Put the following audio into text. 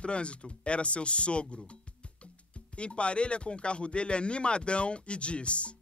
Trânsito era seu sogro. Emparelha com o carro dele animadão e diz: